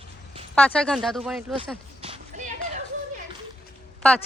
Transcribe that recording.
પાછળ ગંધાતું પણ એટલું હશે ને પાછળ.